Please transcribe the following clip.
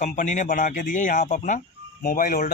Company ने बना के दी है। यहाँ आप अपना मोबाइल होल्डर।